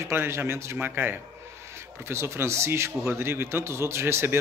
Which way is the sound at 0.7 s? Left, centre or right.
Right.